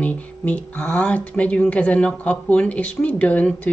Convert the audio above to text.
Mi átmegyünk ezen a kapun, és mi döntünk.